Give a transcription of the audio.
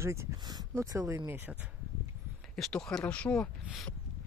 Жить, ну, целый месяц. И что хорошо,